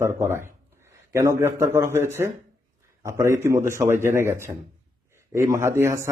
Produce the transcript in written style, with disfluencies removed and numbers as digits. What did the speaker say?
করায়। কেন গ্রেফতার করা হয়েছে আপনারা ইতিমধ্যে সবাই জেনে গেছেন। এই মাহাদী হাসান।